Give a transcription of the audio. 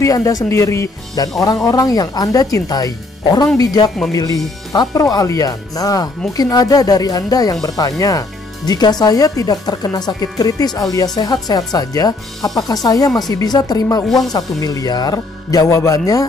Anda sendiri dan orang-orang yang Anda cintai. Orang bijak memilih Tapro Allianz. Nah, mungkin ada dari Anda yang bertanya, jika saya tidak terkena sakit kritis alias sehat-sehat saja, apakah saya masih bisa terima uang 1 miliar? Jawabannya